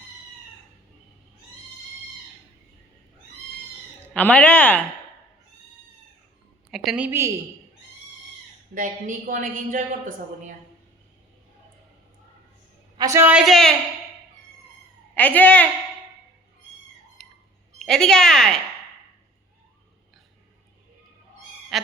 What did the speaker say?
আমারা একটা নিবি? দেখ নিকো অনেক এনজয় করতেছ বনিয়া। আসো, এই যে, এই যে, এদিকে আয়।